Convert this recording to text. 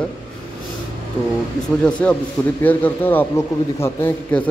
तो इस वजह से अब इसको रिपेयर करते हैं और आप लोग को भी दिखाते हैं कि कैसे।